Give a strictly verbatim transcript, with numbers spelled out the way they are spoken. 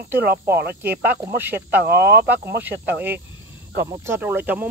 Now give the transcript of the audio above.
Từ lọ bỏ là chế ba cũng mất xe tàu, ba cũng mất xe tàu ấy có một sao đâu là cho.